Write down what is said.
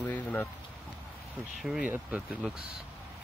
Believe, not for sure yet, but it looks.